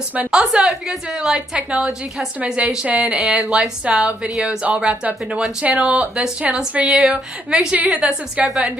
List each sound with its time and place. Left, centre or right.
0.3 s a woman's voice: centre